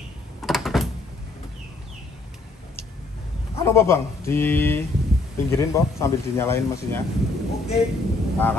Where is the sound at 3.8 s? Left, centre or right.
Centre.